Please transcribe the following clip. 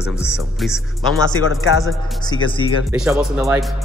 Fazemos a sessão. Por isso, vamos lá sair agora de casa, siga, siga, deixa o vosso like.